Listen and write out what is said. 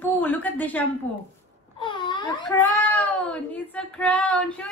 Look at the shampoo. A crown! It's a crown. Show